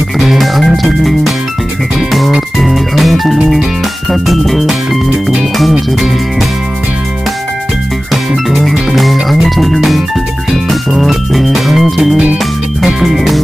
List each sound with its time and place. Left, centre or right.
0.2 s music: centre
8.1 s music: centre